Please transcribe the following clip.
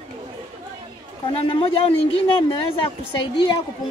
Kwa namna moja au nyingine mmeweza kutusaidia.